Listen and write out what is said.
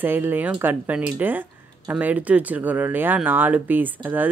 சைட்லேயும் கட் பண்ணிவிட்டு நம்ம எடுத்து வச்சுருக்கிறோம் இல்லையா 4 பீஸ், அதாவது.